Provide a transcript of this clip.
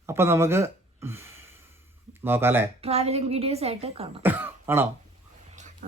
അപ്പം നമുക്ക് നോക്കാം അല്ലേ? ട്രാവലിംഗ് വീഡിയോസ് ആയിട്ട് കാണാം. ആണോ?